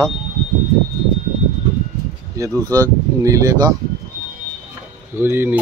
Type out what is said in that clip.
ये दूसरा नीले का, देखो जी।